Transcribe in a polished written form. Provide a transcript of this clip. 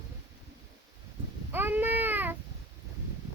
Olmaz.